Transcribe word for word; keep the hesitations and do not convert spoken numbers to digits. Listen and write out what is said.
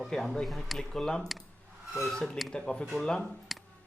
ওকে, আমরা এখানে ক্লিক করলাম, ওয়েবসাইট লিঙ্কটা কপি করলাম।